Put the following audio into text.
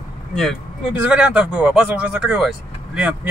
Не, ну без вариантов было, база уже закрылась. Клиент